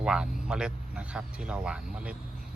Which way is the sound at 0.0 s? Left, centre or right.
Centre.